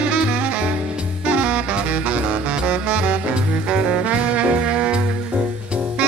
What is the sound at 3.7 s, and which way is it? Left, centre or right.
Music, right.